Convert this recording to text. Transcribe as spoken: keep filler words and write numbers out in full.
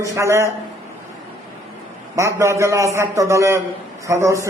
সালে পাবনা জেলা ছাত্র দলের সদস্য।